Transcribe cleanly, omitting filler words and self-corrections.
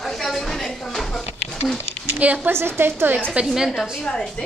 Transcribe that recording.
Y después esto de experimentos.